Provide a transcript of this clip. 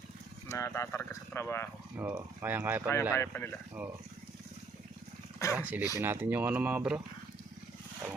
Natatarga sa trabaho. Oo, kayang-kaya pa nila. Kaya-kaya pa nila. Oo. Tara, silipin natin yung ano mga bro.